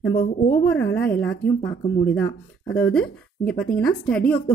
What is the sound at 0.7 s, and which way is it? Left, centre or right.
Speech, left.